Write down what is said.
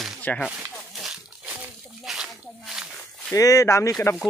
ចាស់អេដើមនេះក្តាប់។